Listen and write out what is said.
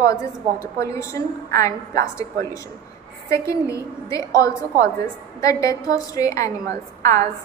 Causes water pollution and plastic pollution. Secondly, they also causes the death of stray animals as